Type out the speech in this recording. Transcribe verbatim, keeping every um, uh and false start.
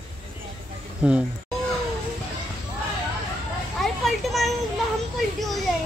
हम्म. अरे, पलटी मारून हम पलटी हो जाएंगे.